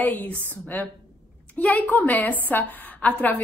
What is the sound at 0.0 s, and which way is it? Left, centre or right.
A woman's voice, left.